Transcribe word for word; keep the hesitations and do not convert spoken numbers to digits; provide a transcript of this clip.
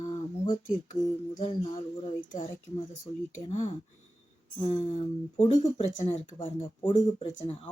முகத்திற்கு முதல் நாள் ஊற வைத்து அரைக்கும் அதை சொல்லிட்டேன்னா, பொடுகு பிரச்சனை இருக்குது பாருங்கள், பொடுகு பிரச்சனை.